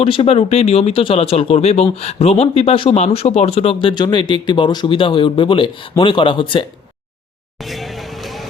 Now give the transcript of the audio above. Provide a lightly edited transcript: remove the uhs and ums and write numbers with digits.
পরিষেবা রুটে নিয়মিত চলাচল করবে এবং ভ্রমণ পিপাসু মানুষ ও পর্যটকদের জন্য এটি একটি বড় সুবিধা হয়ে উঠবে বলে মনে করা হচ্ছে।